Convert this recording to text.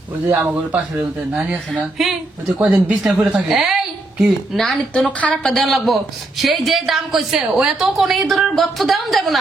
ওই যে আমার পাশের মধ্যে নানি আছে না, ওই যে কয়দিন বিছনায় পড়ে থাকে। এই কি? নানি তো খারাপটা দেওয়া লাগবো, সেই যে দাম কইছে ও এত কোন ইঁদুরের গর্ত দেওয়া যাবো না।